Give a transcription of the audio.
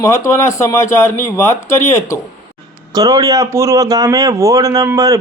મહત્વના સમાચારની વાત કરીએ તો કરોડિયા પૂર્વ ગામે વોર્ડ નંબર